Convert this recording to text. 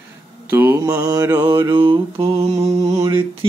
তোমার রূপ মূর্তি।